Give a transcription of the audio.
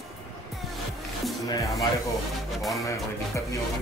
इसमें हमारे को फ़ोन में कोई दिक्कत नहीं होगी।